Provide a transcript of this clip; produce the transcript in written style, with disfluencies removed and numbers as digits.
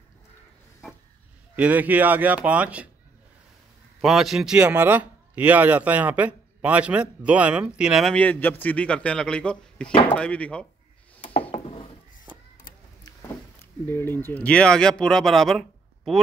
ये देखिए आ गया 5 इंची हमारा ये आ जाता है यहाँ पे। 5 में 2 mm 3 mm, ये जब सीधी करते हैं लकड़ी को, इसकी मोटाई भी दिखाओ, 1.5 इंच। ये आ गया पूरा बराबर।